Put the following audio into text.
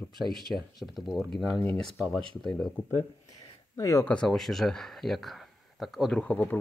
Przejście, żeby to było oryginalnie, nie spawać tutaj do kupy. No i okazało się, że jak tak odruchowo